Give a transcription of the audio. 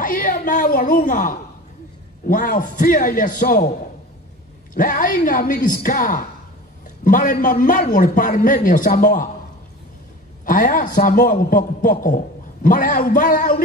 Paia maualuga ua aofia i le aso, le aiga Minisita ma le mamalu o le Palemene o Samoa. Ae a Samoa ua pokopoko ma le auvala.